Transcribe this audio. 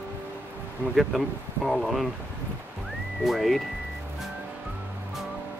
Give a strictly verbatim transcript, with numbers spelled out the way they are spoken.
And we'll get them all on and weighed.